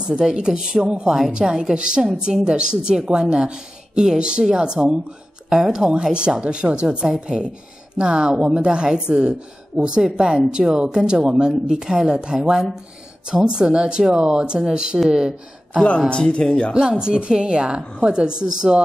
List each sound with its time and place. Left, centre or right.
0.0 s a woman's voice: right
16.1 s speech: left
16.7 s a woman's voice: right